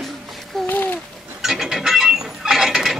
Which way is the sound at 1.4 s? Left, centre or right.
Centre.